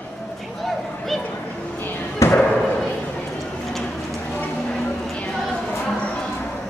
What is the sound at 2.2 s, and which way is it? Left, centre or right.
Slam, left.